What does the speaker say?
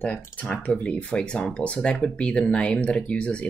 The type of leaf, for example. So that would be the name that it uses.